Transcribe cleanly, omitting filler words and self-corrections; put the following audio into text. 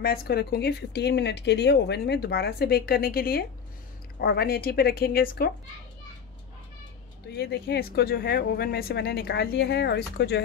मैं इसको रखूँगी 15 मिनट के लिए ओवन में दोबारा से बेक करने के लिए और 180 पे रखेंगे इसको। तो ये देखें, इसको जो है ओवन में से मैंने निकाल लिया है और इसको जो